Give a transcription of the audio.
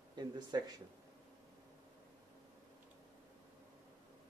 in this section.